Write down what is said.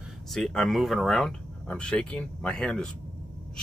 See, I'm moving around. I'm shaking. My hand is